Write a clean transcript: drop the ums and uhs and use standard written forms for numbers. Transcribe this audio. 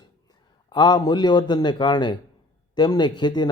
આ મૂલ્યવર્ધનને કારણે તેમને ખેતીના.